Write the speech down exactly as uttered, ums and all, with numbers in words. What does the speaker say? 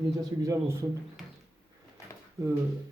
Gecesi güzel olsun. Ee,